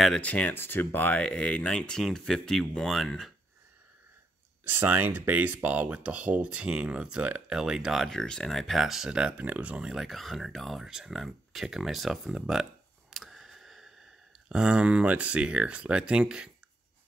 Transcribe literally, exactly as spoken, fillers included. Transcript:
Had a chance to buy a nineteen fifty-one signed baseball with the whole team of the L A Dodgers, and I passed it up, and it was only like a hundred dollars, and I'm kicking myself in the butt. Um, let's see here. I think